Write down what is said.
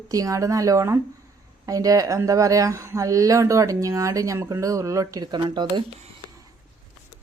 കുത്തിങ്ങാട് നല്ലോണം അതിന്റെ എന്താ പറയുക, നല്ലോണ്ട് ഉടഞ്ഞങ്ങാട് നമുക്കുണ്ട് ഉരുളൊട്ടിയെടുക്കണം കേട്ടോ അത്.